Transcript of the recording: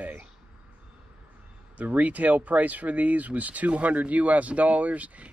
The retail price for these was $200 US.